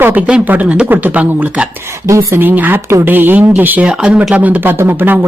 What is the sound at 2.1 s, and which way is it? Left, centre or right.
Speech, right.